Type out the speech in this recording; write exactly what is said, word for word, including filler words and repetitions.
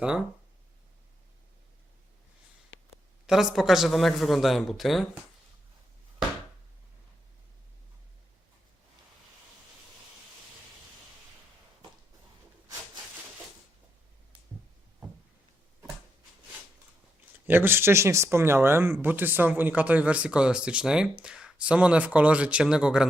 Teraz pokażę Wam, jak wyglądają buty. Jak już wcześniej wspomniałem, buty są w unikatowej wersji kolorystycznej. Są one w kolorze ciemnego granatu.